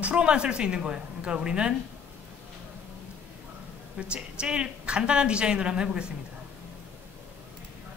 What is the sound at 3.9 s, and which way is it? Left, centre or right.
A woman's voice, centre.